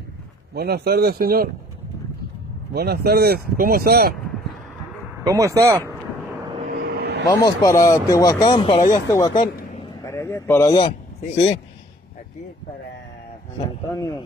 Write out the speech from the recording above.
Buenas tardes, señor. Buenas tardes. ¿Cómo está? ¿Cómo está? Vamos para Tehuacán, para allá es Tehuacán. Para allá. Para allá, sí. Aquí es para San Antonio.